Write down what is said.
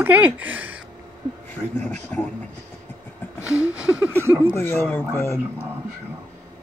Okay. Like Elmer Fudd. Off, you know?